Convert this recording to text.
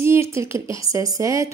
تلك الإحساسات.